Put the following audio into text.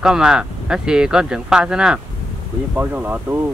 Koj mas, tab sis koj ntseeg faj xwb na. Kuv yeej paub zoo los tub.